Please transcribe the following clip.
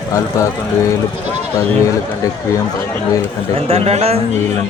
వాళ్ళు 11,000, 10,000 కంటే ఎక్కువ, 11,000 కంటే ఎక్కువ. వీళ్ళు.